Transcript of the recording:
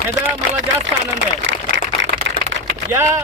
ह्याचा मला जास्त आनंद आहे. या.